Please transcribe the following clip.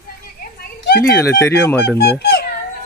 கிளி இதில் தெரியவே மாட்டேங்குது.